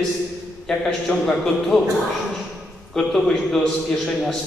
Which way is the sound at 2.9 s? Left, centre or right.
Centre.